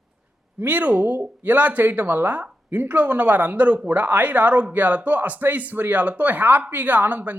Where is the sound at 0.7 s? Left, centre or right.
Right.